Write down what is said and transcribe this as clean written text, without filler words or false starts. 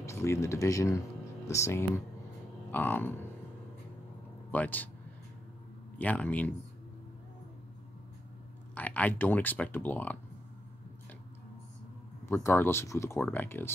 The lead in the division, the same. But, yeah, I mean, I don't expect a blowout, regardless of who the quarterback is.